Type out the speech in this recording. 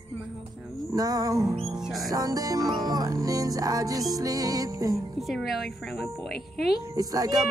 My whole family. No, So, Sunday mornings I just sleep in. He's a really friendly boy, hey? It's like I